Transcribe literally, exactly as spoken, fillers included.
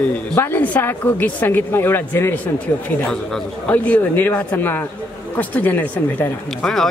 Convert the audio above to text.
बालेन शाहको गीत सङ्गीतमा एउटा जेनेरेसन थियो फिदा, अहिले यो निर्वाचनमा कस्तो जेनेरेसन भेटाइराख्नु? होइन।